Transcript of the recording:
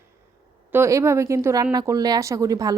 তো এইভাবে কিন্তু রান্না করলে আশা করি ভালো।